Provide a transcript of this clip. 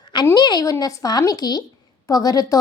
అన్నీ అయి ఉన్న స్వామికి పొగరుతో.